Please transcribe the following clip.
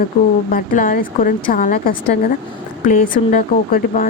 మనకు బట్టలు ఆరేసుకోవడం చాలా కష్టం కదా, ప్లేస్ ఉండక ఒకటి బాధ.